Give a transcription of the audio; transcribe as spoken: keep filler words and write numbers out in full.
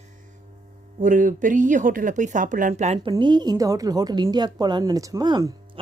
ஒரு பெரிய ஹோட்டலில் போய் சாப்பிட்லான்னு பிளான் பண்ணி இந்த ஹோட்டல் ஹோட்டல் இந்தியாவுக்கு போகலான்னு நினச்சோமா.